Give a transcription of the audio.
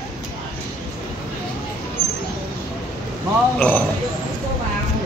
Oh.